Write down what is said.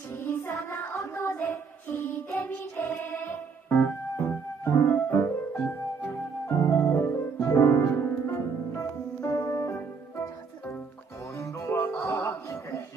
小さな音で聞いてみて。今度は大きく。